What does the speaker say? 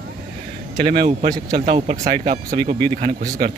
चलिए मैं ऊपर से चलता हूँ, ऊपर साइड का आपको सभी को व्यू दिखाने की कोशिश करता हूँ।